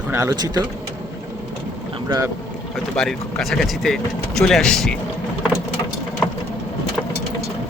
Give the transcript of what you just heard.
এখন আলোচিত। আমরা হয়তো বাড়ির খুব কাছাকাছিতে চলে আসছি।